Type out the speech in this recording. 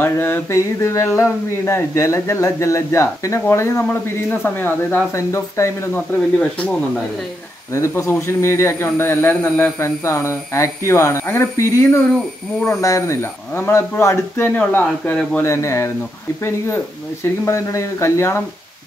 മഴ പെയ്ത് വെള്ളം വീണ ജല ജല ജല ജ. പിന്നെ കോളേജിൽ നമ്മൾ പിരിയുന്ന സമയം, അതായത് ആ സെൻഡ് ഓഫ് ടൈമിലൊന്നും അത്ര വലിയ വിഷമമൊന്നും ഉണ്ടായിരുന്നില്ല. അതായത് ഇപ്പൊ സോഷ്യൽ മീഡിയ ഒക്കെ ഉണ്ട്, എല്ലാവരും നല്ല ഫ്രണ്ട്സ് ആണ്, ആക്റ്റീവ് ആണ്. അങ്ങനെ പിരിയുന്ന ഒരു മൂഡ് ഉണ്ടായിരുന്നില്ല. നമ്മളെപ്പോഴും അടുത്ത് തന്നെയുള്ള ആൾക്കാരെ പോലെ തന്നെ ആയിരുന്നു. ഇപ്പൊ എനിക്ക് ശരിക്കും പറഞ്ഞിട്ടുണ്ടെങ്കിൽ കല്യാണം